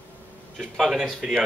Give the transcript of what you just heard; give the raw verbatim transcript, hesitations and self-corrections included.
Just plug an S video.